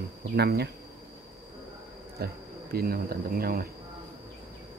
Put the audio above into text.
Một năm nhé. Đây, pin hoàn toàn giống nhau này.